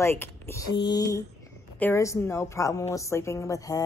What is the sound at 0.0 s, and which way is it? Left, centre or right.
Speech, left.